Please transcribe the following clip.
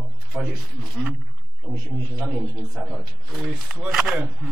Wchodzisz? Mhm. To musimy się zamienić miejscami. Tak. Słuchajcie,